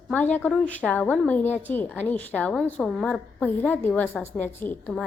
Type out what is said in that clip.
माझ्याकडून श्रावण महिन्याची आणि श्रावण सोमवार पहिला दिवस असण्याची तुम्हाला.